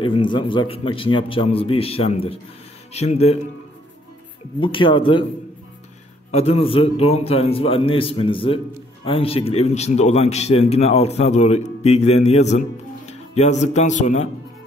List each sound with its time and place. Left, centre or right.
0.0 s speech: centre
4.6 s speech: centre
6.3 s speech: left